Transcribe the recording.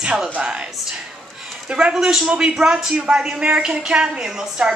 Televised. The revolution will be brought to you by the American Academy and will star